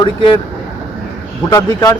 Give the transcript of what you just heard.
নাগরিকের ভোটাধিকার।